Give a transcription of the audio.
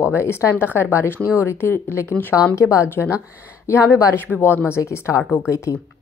हुआ है। इस टाइम तक खैर बारिश नहीं हो रही थी, लेकिन शाम के बाद जो है ना यहाँ पे बारिश भी बहुत मज़े की स्टार्ट हो गई थी।